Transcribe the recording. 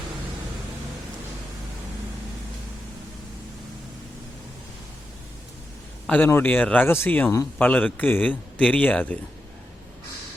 அதனுடைய ரகசியம் பலருக்கு தெரியாது.